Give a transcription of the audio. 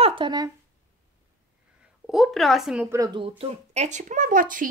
Bota, né? O próximo produto é tipo uma botinha.